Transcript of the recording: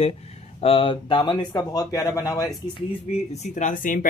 दामन इसका बहुत प्यारा बना हुआ है। इसकी स्लीव्स भी इसी तरह से सेम।